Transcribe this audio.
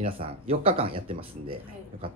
皆さん4日間やってますんで、よかっ